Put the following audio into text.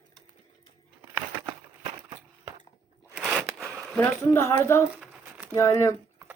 Ben aslında hardal yani.